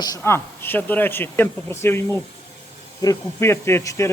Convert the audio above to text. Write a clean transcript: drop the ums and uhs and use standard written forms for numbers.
А, ще, до речі, клієнт попросив йому прикупити 4.